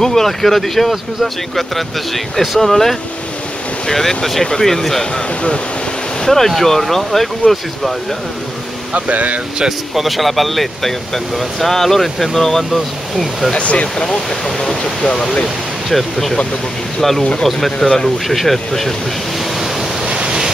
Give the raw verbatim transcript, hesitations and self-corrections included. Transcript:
Google a che ora diceva, scusa? cinque e trentacinque. E sono le? Ci ha detto cinque e quindici. Esatto. Però è giorno e Google si sbaglia. Vabbè, cioè quando c'è la palletta io intendo. Penso. Ah, loro intendono quando spunta. Eh sì, il tramonto è quando non c'è più la palletta. non Certo, certo. Quando comincia. La luce, o smette la luce, certo, certo, certo.